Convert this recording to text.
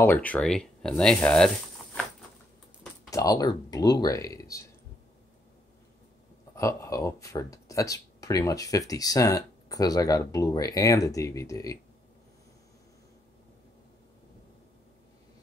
Dollar Tree, and they had dollar Blu-rays. Uh-oh, that's pretty much 50 cents because I got a Blu-ray and a DVD.